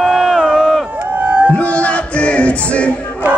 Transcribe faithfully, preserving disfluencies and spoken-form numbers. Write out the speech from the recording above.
Lunatycy.